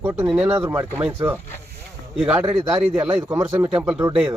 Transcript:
ಕೊಟ್ಟು ನೀನೇನಾದರೂ ಮಾಡ್ಕೊ ಮೈನ್ಸು. ಈಗ ಆಲ್ರೆಡಿ ದಾರಿ ಇದೆಯಲ್ಲ, ಇದು ಕುಮಾರಸ್ವಾಮಿ ಟೆಂಪಲ್ ರೋಡೇ ಇದು.